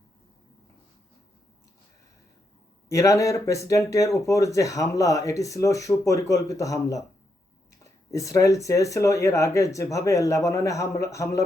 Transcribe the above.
ইরানের প্রেসিডেন্টের উপর যে হামলা, এটি ছিল সুপরিকল্পিত হামলা। ইসরায়েল চেয়েছিল এর আগে যেভাবে লেবাননে হামলা।